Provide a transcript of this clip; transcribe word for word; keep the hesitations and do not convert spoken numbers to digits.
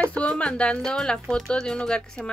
Estuvo mandando la foto de un lugar que se llama